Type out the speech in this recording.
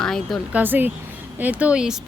Idol. Kasi ito is